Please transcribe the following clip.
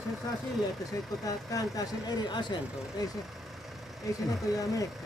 Sen saa silleen, että se kun tää kääntää sen eri asentoon, ei se näköjään menekään.